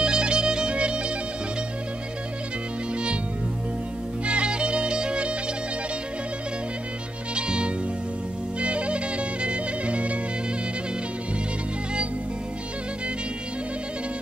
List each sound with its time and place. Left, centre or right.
0.0 s music: right
4.3 s music: right
7.3 s music: right